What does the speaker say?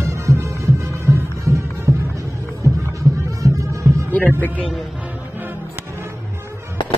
Mira el pequeño.